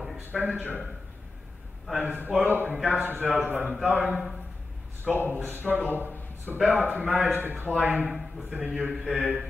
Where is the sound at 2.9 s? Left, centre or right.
Right.